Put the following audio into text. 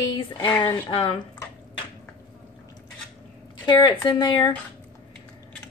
Peas and carrots in there.